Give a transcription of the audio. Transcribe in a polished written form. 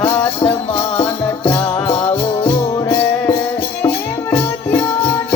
હાથમાં નચાવું રે. મૃત્યુ.